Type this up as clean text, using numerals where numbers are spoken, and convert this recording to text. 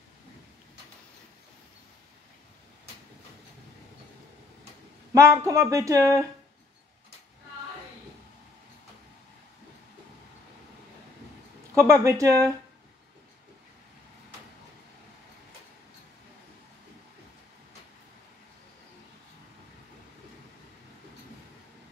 Mom, komm mal bitte. Komm mal bitte.